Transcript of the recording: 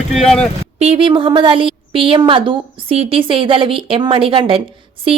PV Muhammad Ali, PM Madhu, CT Saithalavi, M Manikandan, C.